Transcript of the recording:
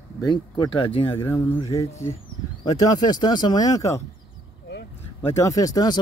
Bem cortadinha a grama, no jeito de... Vai ter uma festança amanhã, Cal? Vai ter uma festança.